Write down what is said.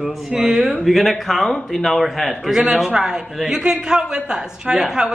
Two. We're gonna count in our head. We're gonna try. Like, you can count with us. Try to count.